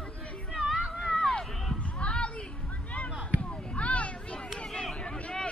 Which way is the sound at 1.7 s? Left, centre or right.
Left.